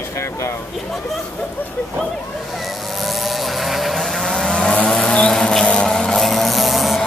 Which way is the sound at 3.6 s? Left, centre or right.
Centre.